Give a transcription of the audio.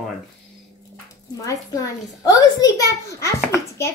My slime is obviously better. Actually, together.